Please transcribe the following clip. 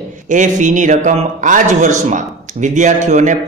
એ ફીની રકમ આ જ વર્ષમાં વિદ્યાર્થીઓને.